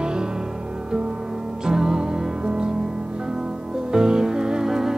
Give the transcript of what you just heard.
Don't believe her.